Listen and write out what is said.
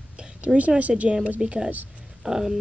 The reason I said jam was because